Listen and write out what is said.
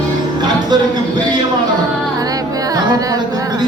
கர்த்தருக்கு பிரியமானவன், தகப்பனுக்கு.